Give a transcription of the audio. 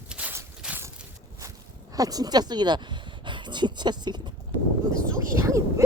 아, 진짜 쑥이다. 진짜 쑥이다. 근데 쑥이 향이 왜